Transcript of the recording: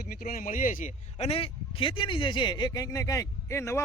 મિત્રોને મળીએ છીએ અને ખેતીની જે છે એ કંઈક ને કંઈક એ નવા.